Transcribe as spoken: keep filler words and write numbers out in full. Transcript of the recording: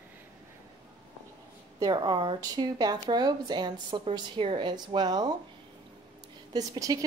There are two bathrobes and slippers here as well. This particular